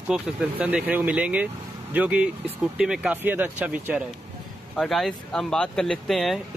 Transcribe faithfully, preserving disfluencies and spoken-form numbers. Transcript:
Suspension देखने को मिलेंगे, जो कि स्कूटी में काफ़ी ज़्यादा अच्छा फीचर है। और गाइस हम बात कर लेते हैं।